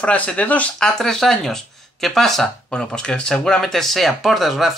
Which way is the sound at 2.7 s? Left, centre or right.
Left.